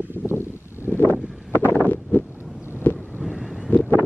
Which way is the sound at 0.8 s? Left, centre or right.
Left.